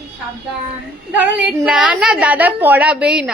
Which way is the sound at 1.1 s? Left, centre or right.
Centre.